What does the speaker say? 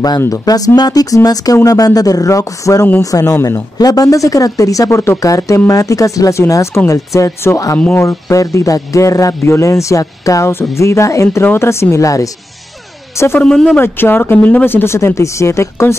Bando. Plasmatics, más que una banda de rock, fueron un fenómeno. La banda se caracteriza por tocar temáticas relacionadas con el sexo, amor, pérdida, guerra, violencia, caos, vida, entre otras similares. Se formó en Nueva York en 1977 con